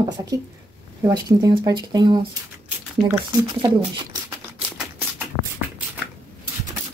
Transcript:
Vou passar aqui. Eu acho que não tem umas partes que tem uns negocinhos, quem sabe longe.